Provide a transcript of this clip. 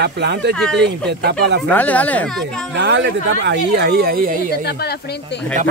La planta, Chiclín, te tapa la frente. Dale, dale. Dale, te tapa. Ahí, ahí, ahí, ahí. Te tapa la frente.